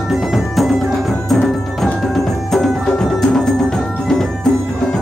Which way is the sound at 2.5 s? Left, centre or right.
Centre.